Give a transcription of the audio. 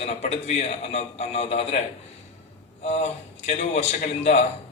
ಪಡೆದ್ವಿ ಅನ್ನೋದಾದರೆ, ಕೆಲವು ವರ್ಷಗಳಿಂದ.